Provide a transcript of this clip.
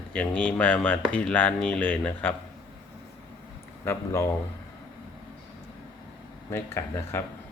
อย่างนี้มาที่ร้านนี้เลยนะครับ รับรอง ไม่กัดนะครับ